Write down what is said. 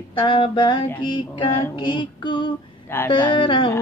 Bagi kakiku, terang.